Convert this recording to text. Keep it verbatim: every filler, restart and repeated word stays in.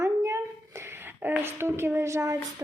Е, Штуки лежать.